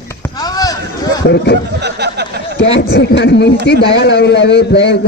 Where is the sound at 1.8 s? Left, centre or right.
Right.